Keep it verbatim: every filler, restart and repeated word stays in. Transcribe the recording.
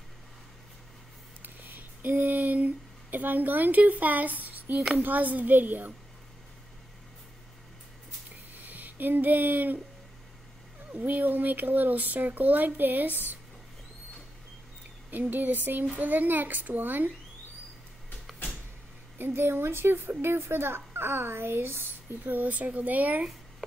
And then if I'm going too fast, you can pause the video. And then we will make a little circle like this and do the same for the next one. And then once you do for the eyes, you put a little circle there.